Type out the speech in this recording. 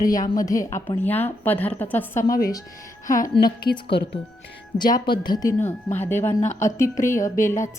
यामध्ये आपण या पदार्थाचा समावेश हा नक्कीच करतो. ज्या पद्धतीनं महादेवांना अतिप्रिय बेलाचं.